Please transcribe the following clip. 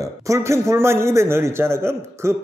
불평 불만이 입에 늘 있잖아요. 그럼 그